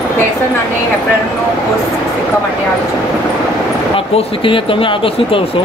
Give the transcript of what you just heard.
Fashion અને એપરલનો course શીખવા માટે આવી છું. આ કોર્સ શીખીને તમે આગળ શું કરશો?